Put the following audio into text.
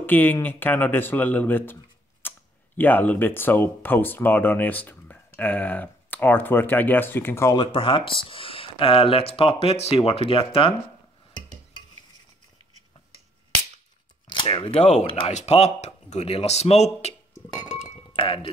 Looking kind of this a little bit, yeah, a little bit so postmodernist artwork, I guess you can call it perhaps. Let's pop it, see what we get then. There we go, nice pop, good deal of smoke. And